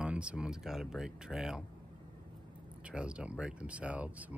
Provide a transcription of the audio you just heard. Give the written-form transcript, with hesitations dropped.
Someone's got to break trail. Trails don't break themselves.